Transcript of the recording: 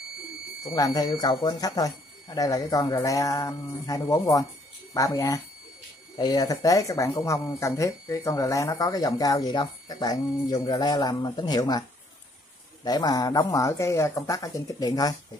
Cũng làm theo yêu cầu của anh khách thôi. Ở đây là cái con relay 24V 30A. Thì thực tế các bạn cũng không cần thiết cái con relay nó có cái dòng cao gì đâu, các bạn dùng relay làm tín hiệu mà để mà đóng mở cái công tắc ở trên kích điện thôi. Thì